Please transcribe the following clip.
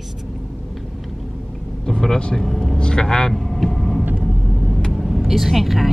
Een verrassing. Het is geheim. Is geen geheim.